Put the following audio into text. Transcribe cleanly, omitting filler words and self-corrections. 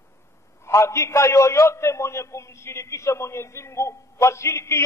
Hakika yoyote mwenye kumshirikisha Mwenyezi Mungu kwa shirki.